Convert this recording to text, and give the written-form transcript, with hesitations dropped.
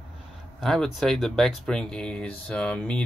I would say the backspring is